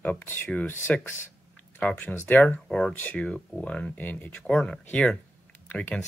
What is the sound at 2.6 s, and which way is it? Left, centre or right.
Speech, centre.